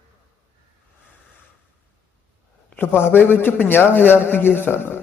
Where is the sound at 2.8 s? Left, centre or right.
Left.